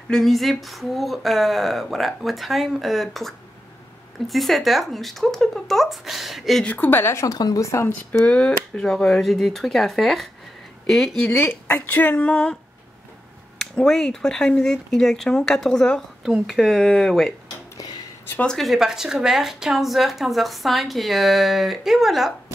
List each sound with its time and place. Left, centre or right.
0.1 s a woman's voice: centre
6.6 s speech: left
7.3 s speech: left
8.1 s a woman's voice: centre
11.3 s speech: left
13.6 s speech: centre
16.2 s a woman's voice: centre
18.4 s a woman's voice: centre